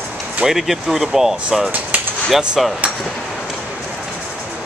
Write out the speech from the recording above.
Way to get through the ball, sir. Yes, sir.